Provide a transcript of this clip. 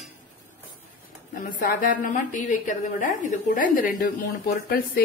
நம்ம சாதாரணமா டீ வைக்கிறத விட இது கூட இந்த 2-3 பொருட்கள்.